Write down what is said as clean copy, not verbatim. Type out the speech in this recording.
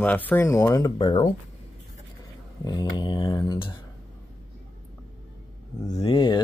My friend wanted a barrel, and this.